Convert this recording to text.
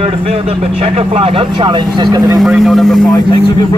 The field then, but checker flag unchallenged is going to be Breedle number 5. Takes a good.